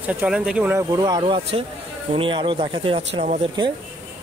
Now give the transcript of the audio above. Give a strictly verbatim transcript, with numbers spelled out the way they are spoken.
আচ্ছা চলেন দেখি ওনার গরু আরও আছে, উনি আরও দেখাতে যাচ্ছেন আমাদেরকে।